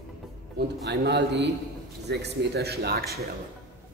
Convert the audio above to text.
Und einmal die 6 Meter Schlagschere.